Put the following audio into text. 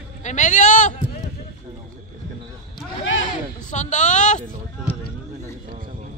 ¡En medio! Son dos.